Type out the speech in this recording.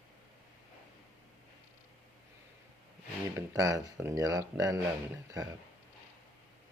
นี่เป็นตาสัญลักษณ์ด้านหลังนะครับ